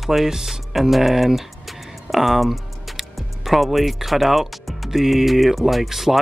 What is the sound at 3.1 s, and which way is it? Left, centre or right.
Speech, centre.